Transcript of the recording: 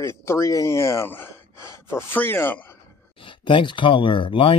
At 3 a.m. for freedom. Thanks, caller. Line.